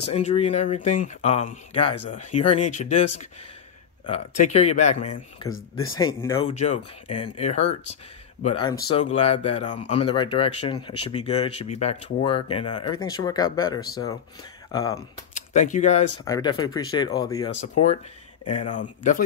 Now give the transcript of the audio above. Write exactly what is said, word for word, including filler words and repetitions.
Injury and everything. Um, guys, uh, you herniate your disc, uh, take care of your back, man, 'cause this ain't no joke and it hurts. But I'm so glad that, um, I'm in the right direction. I should be good, should be back to work, and, uh, everything should work out better. So, um, thank you guys. I definitely appreciate all the, uh, support, and, um, definitely.